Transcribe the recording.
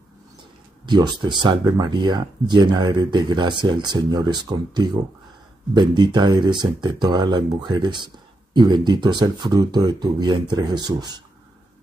Dios te salve María, llena eres de gracia, el Señor es contigo. Bendita eres entre todas las mujeres, y bendito es el fruto de tu vientre Jesús.